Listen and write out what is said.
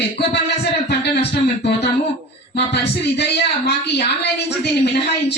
ఎక్కువ పడినా సరే పంట నష్టం మేము పోతాము. మా పరిస్థితి ఇదయ్యా, మాకు ఈ ఆన్లైన్ నుంచి దీన్ని మినహాయించు.